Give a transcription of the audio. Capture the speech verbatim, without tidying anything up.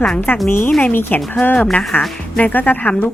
หลังจากนี้เนยมีเขียนเพิ่มนะคะ เนยก็จะทำลูก